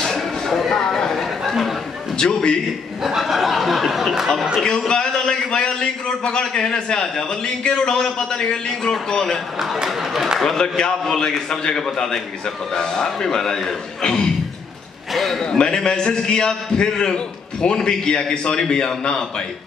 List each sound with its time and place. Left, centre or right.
0.0 s a sound: centre
1.1 s a sound: centre
2.1 s a man's voice: left
3.2 s speech: centre
4.6 s a man's voice: centre
9.8 s speech: centre
10.6 s a man's voice: centre
15.1 s a sound: centre
15.5 s a man's voice: left